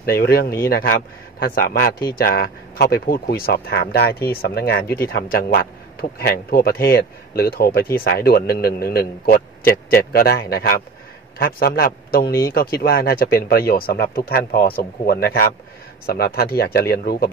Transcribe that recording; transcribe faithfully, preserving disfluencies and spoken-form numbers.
ในเรื่องนี้นะครับท่านสามารถที่จะเข้าไปพูดคุยสอบถามได้ที่สำนักงานยุติธรรมจังหวัดทุกแห่งทั่วประเทศหรือโทรไปที่สายด่วนหนึ่งหนึ่งหนึ่งหนึ่งกดเจ็ดเจ็ดก็ได้นะครับ ครับสำหรับตรงนี้ก็คิดว่าน่าจะเป็นประโยชน์สำหรับทุกท่านพอสมควรนะครับสำหรับท่านที่อยากจะเรียนรู้กับ